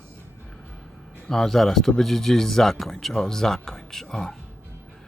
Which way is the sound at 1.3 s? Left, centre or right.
Centre.